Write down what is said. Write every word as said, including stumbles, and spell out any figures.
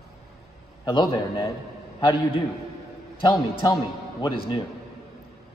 Hello there, Ned. How do you do? Tell me, tell me, what is new?